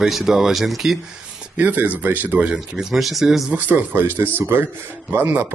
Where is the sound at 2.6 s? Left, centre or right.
Centre.